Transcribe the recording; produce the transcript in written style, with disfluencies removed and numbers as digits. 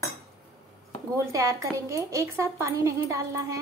घोल तैयार करेंगे। एक साथ पानी नहीं डालना है।